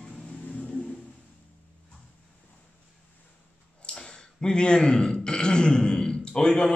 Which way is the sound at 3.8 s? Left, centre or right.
Left.